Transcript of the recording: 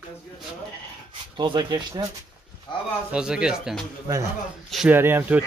Toza kashtan. Toza kashtan. Mana tishlari ham to'rt.